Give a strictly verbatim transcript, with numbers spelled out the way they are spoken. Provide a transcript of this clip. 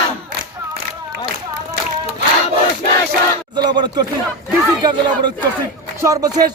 কার্যালয় অবরোধ করছি, ডিসির কার্যালয় অবরোধ করছি। সর্বশেষ।